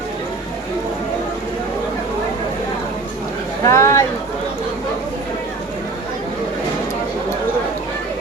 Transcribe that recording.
Hi.